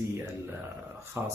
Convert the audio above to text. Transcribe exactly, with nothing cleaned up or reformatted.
الخاص.